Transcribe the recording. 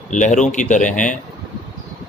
लहरों की तरह हैं।